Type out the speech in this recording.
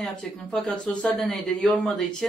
Yapacaktım fakat sosyal deneyde iyi olmadığı için.